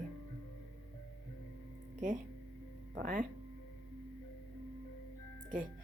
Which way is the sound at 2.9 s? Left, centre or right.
Right.